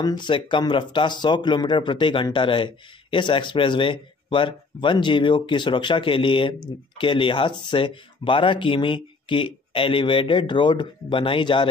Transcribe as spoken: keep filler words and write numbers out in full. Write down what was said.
से कम रफ्तार सौ किलोमीटर प्रति घंटा रहे। इस एक्सप्रेसवे पर वन्य जीवियों की सुरक्षा के लिए के लिहाज से बारह किमी की एलिवेटेड रोड बनाई जा रही।